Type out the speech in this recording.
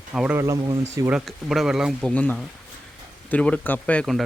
അവിടെ വെള്ളം പൊങ്ങുന്ന ഇവിടെ വെള്ളം പൊങ്ങുന്നതാണ്. ഒരുപാട് കപ്പയൊക്കെ ഉണ്ടായിരുന്നു.